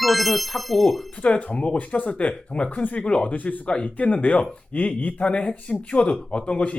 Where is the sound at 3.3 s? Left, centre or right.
Left.